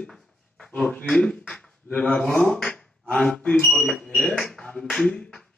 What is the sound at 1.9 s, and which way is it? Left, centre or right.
Speech, left.